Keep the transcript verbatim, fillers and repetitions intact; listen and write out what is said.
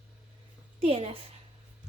D N F.